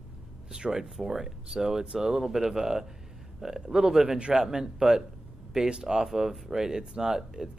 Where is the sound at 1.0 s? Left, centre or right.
Centre.